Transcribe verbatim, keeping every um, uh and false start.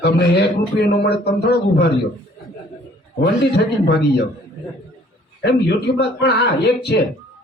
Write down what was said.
તમને એક રૂપિયો ન મળે, તમે થોડોક ઉભા રહ્યો, વંડી ઠેકીને ભાગી જાઓ. એમ યુટ્યુબમાં પણ હા એક છે.